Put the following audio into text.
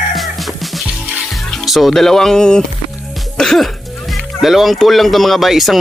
So dalawang pole lang to mga bay, isang